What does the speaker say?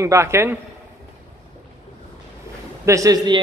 Back in. This is the